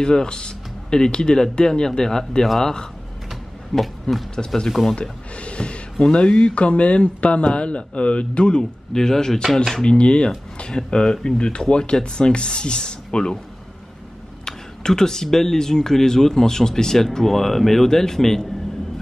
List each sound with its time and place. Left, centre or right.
0.0 s speech: left
3.7 s roaring cats: centre
4.6 s speech: centre
5.4 s a sound: left
6.1 s speech: left
8.9 s speech: centre
9.8 s speech: left
10.7 s speech: left
14.4 s a sound: centre
15.2 s speech: centre